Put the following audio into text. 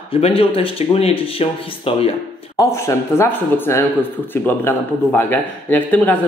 że będzie tutaj szczególnie liczyć się historia. Owszem, to zawsze w ocenianiu konstrukcji była brana pod uwagę, jednak tym razem.